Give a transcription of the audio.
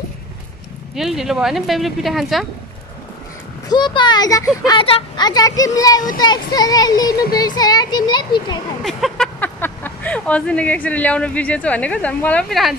ढिलो ढिलो भयो भने बेबीले पिठा खान्छ। खुब अझ अझ अझ तिमीलाई उता एक्सरे लिनु बिर्सेर तिमीलाई पिठा खान्छ। अस्ति नै एक्सरे ल्याउनु बिर्सेछु भनेको झन् मलाई पिठा खान्छ।